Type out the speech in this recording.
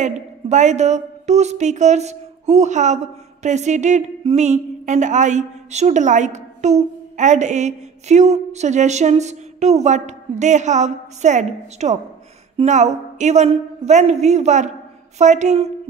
By the two speakers who have preceded me, and I should like to add a few suggestions to what they have said. Stop. Now, even when we were fighting